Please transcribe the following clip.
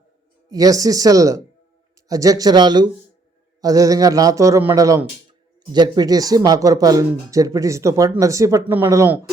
SC cell అధ్యక్షురాలు, అదేవిధంగా నాతవరం మండలం జడ్పీటీసీ, మాకవరపాలెం జడ్పీటీసీతో పాటు నర్సీపట్నం మండలం.